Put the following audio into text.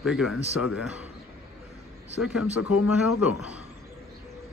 Begrensa det. Se hvem som kommer her, da.